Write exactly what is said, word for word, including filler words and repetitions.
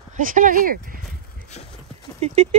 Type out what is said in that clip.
Come out here.